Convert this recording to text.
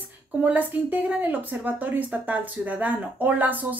Como las que integran el Observatorio Estatal Ciudadano o la